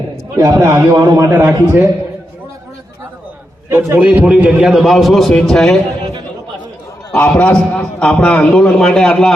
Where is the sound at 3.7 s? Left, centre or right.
Right.